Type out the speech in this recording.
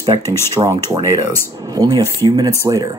Expecting strong tornadoes. Only a few minutes later,